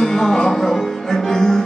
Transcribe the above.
Tomorrow, a new.